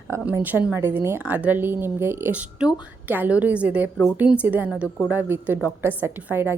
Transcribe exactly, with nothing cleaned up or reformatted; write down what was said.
Mention ಮಾಡಿದ್ದೀನಿ. ಅದರಲ್ಲಿ ನಿಮಗೆ ಎಷ್ಟು ಕ್ಯಾಲೋರೀಸ್ ಇದೆ, ಪ್ರೋಟೀನ್ಸ್ ಇದೆ ಅನ್ನೋದು ಕೂಡ with doctor certified.